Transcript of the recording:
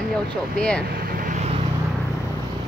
游走遍。